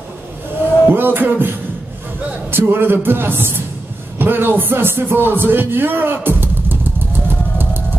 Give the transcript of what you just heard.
Welcome to one of the best metal festivals in Europe.